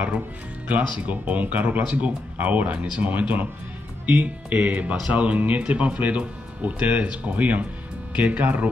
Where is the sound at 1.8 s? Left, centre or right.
Right.